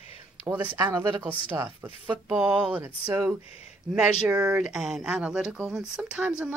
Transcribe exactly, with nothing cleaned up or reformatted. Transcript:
All this analytical stuff with football, and it's so measured and analytical. And sometimes in